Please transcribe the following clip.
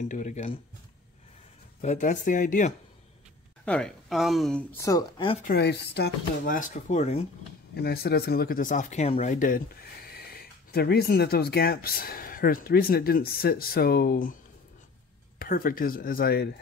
And do it again. But that's the idea. Alright, so after I stopped the last recording, and I said I was going to look at this off camera, I did. The reason that those gaps, or the reason it didn't sit so perfect as I